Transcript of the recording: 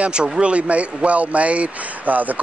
Are really well made. The